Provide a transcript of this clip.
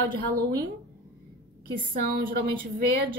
De Halloween, que são geralmente verde.